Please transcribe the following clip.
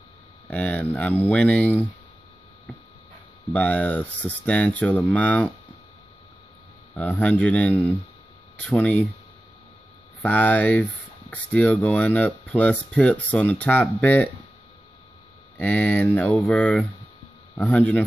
And I'm winning by a substantial amount, 125 still going up plus pips on the top bet, and over 100.